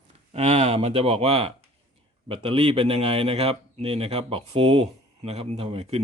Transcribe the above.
มันจะบอกว่า แบตเตอรี่เป็นยังไงนะครับ นี่นะครับบอก full นะครับมันทำไมขึ้น